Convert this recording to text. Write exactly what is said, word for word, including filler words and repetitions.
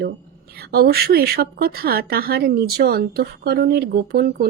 অবশ্য এসব কথা তাহার নিজ অন্তঃকরণের গোপন।